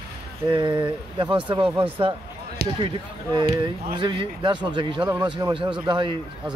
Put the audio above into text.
Defansta ve ofansta kötüydük. Bu bize bir ders olacak inşallah. Bundan sonraki maçlarımızda daha iyi hazır.